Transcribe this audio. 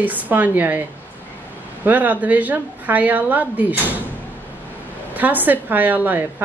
İspanyayê. Wê re dibêjin payala dîş. Tasê payalayê.